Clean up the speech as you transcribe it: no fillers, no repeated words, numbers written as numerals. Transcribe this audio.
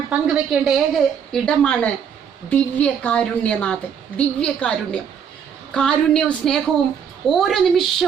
പങ്കുവെക്കേണ്ട ഏക ഇടമാണ് ദിവ്യകാരുണ്യനാഥൻ. ദിവ്യകാരുണ്യം, കാരുണ്യവും സ്നേഹവും ഓരോ നിമിഷവും.